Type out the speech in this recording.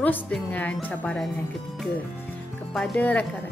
Terus dengan cabaran yang ketiga. Kepada rakan-rakan